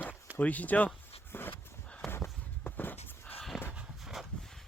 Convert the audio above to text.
보이시죠?